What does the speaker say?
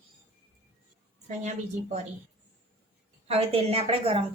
અહીંયા બીજી પરી. હવે તેલને આપણે ગરમ.